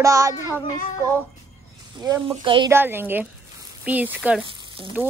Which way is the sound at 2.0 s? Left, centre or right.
Centre.